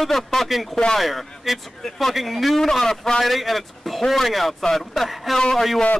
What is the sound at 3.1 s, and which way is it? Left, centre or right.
A man's voice, centre.